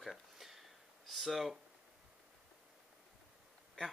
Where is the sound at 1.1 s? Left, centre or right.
Centre.